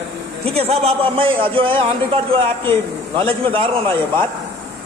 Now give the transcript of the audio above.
ठीक है साहब, आप मैं जो है ऑन रिकॉर्ड जो है आपके नॉलेज में डाल रहा हूँ ना ये बात।